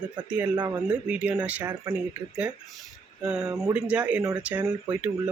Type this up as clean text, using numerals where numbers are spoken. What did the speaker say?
அதை பற்றி எல்லாம் வந்து வீடியோ நான் ஷேர் பண்ணிக்கிட்டு இருக்கேன். முடிஞ்சால் என்னோடய சேனல் போயிட்டு உள்ளே.